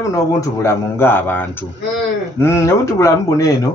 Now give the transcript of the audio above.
N'obuntu bulamu ng'abantu. Obuntu bulamu buno eno.